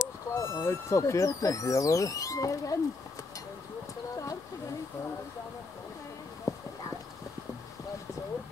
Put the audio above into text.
Also, vierte, jawohl. Sehr gerne. Danke.